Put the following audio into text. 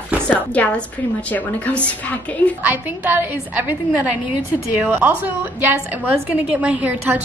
So yeah, that's pretty much it when it comes to packing. I think that is everything that I needed to do. Also, yes, I was gonna get my hair touched